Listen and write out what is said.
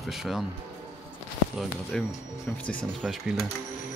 Beschweren. So, gerade eben 50 Cent Freispiele.